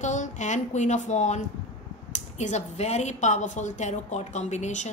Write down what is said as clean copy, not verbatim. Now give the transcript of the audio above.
And Queen of Wands is a very powerful tarot card combination.